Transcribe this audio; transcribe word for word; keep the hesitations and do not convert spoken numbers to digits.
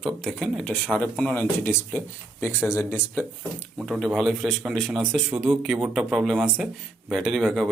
দেখেন, এটা সাড়ে পনেরো inch display, big সাইজের ডিসপ্লে, মোটামুটি ভালোই ফ্রেশ কন্ডিশন আছে। শুধু কিবোর্ডটা প্রবলেম আছে, ব্যাটারি ব্যাকআপ।